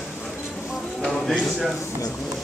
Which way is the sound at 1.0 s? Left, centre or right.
Centre.